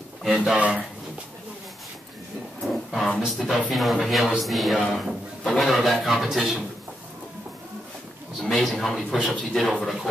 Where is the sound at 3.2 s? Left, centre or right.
Centre.